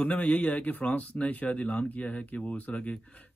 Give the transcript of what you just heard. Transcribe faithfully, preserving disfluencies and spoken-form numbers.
सुनने में यही है कि फ्रांस ने शायद ऐलान किया है कि वो इस तरह के।